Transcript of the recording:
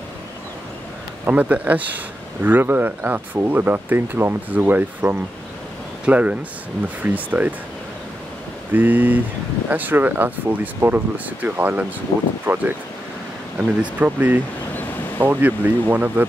I'm at the Ash River Outfall, about 10 kilometers away from Clarens in the Free State. The Ash River Outfall is part of the Lesotho Highlands Water Project, and it is probably, arguably, one of the